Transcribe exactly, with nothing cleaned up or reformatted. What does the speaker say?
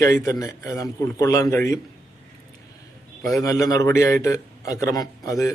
തന്നെ നമുക്ക് ഉൾക്കൊള്ളാൻ കഴിയും. അപ്പം അത് നല്ല നടപടിയായിട്ട് അക്രമം അത്.